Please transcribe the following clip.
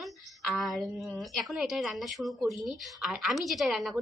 আর এখনও এটা রান্না শুরু করিনি। আর আমি যেটা রান্না করি।